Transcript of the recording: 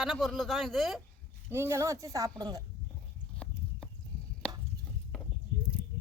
பொருள் தான் இது. நீங்களும் வச்சு சாப்பிடுங்க.